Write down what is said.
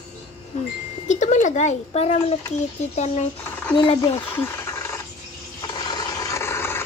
Dito malagay para nakikita na nila Beshi.